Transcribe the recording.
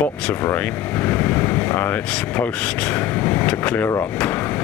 Spots of rain, and it's supposed to clear up.